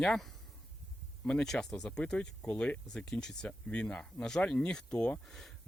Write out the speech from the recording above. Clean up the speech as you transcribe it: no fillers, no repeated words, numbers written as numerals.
Дня. Мене часто запитують, коли закінчиться війна. На жаль, ніхто.